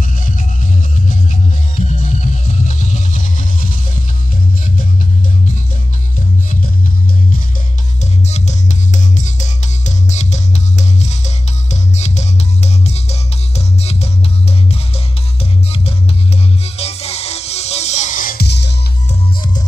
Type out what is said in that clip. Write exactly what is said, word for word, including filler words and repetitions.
(no speech)